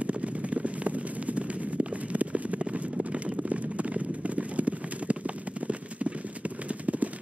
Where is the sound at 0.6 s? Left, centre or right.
Right.